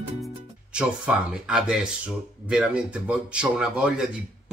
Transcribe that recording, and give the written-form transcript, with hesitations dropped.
C'ho fame adesso, veramente, c'ho una voglia di.